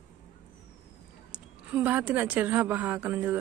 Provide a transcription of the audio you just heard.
ᱵᱟᱦᱟ ᱛᱤᱱᱟᱹᱜ ᱪᱮᱨᱦᱟ ᱵᱟᱦᱟ ᱟᱠᱟᱱᱟ, ᱧᱮᱞ᱾